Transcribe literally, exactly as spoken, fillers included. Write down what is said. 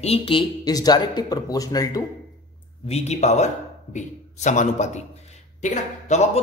E K is directly proportional to V की power B, समानुपाती, ठीक है ना। तो अब आपको।